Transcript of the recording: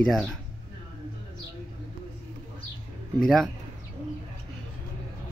Mirada. Mirá.